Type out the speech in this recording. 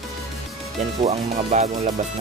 Yan po ang mga bagong labas.